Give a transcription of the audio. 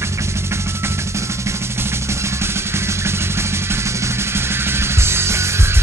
(no speech)